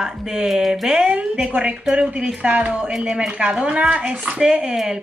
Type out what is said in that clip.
De Bell. De corrector he utilizado el de Mercadona, este, el